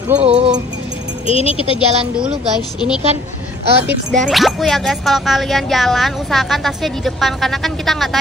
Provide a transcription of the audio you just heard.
Go. Ini kita jalan dulu guys. Ini kan tips dari aku ya guys, kalau kalian jalan usahakan tasnya di depan, karena kan kita nggak tahu.